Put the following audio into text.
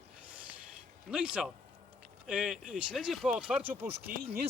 No i co? Śledzie po otwarciu puszki nie